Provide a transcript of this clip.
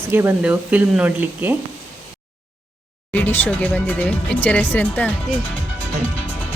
ಗೆ ಬಂದೆವು ಫಿಲ್ಮ್ ನೋಡಲಿಕ್ಕೆ. 3D ಶೋಗೆ ಬಂದಿದ್ದೇವೆ. ಪಿಕ್ಚರ್ ಹೆಸರೆಂತ?